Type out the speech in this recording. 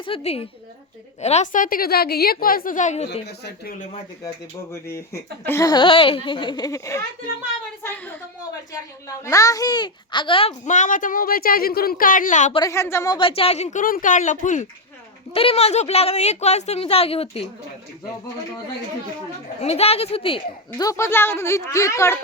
होती रास्ता तिकडे जागे 1 वाजता जागी होती. कसं ठेवलं माहिती का ते बघुली. होय. तुला मामाने सांगितलं होतं मोबाईल चार्जिंग लावला. नाही अगं, मामाचा मोबाईल चार्जिंग करून काढला, परत ह्यांचा मोबाईल चार्जिंग करून काढला फुल, तरी मला झोप लागणार. 1 वाजता मी जागी होती, मी जागीच होती, झोपच लागत होती इतकी कडक.